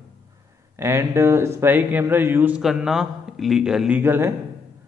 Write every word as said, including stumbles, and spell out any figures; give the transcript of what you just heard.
And spy camera use करना legal है।